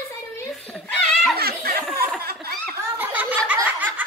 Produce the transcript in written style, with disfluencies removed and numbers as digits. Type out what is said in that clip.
Sério isso?